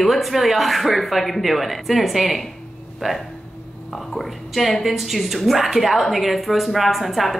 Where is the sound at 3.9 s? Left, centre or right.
Centre.